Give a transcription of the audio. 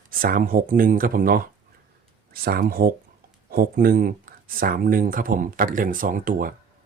361ครับผมเนาะ36 61 31ครับผมตัดเลน2ตัว